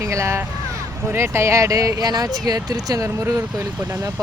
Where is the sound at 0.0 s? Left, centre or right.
Right.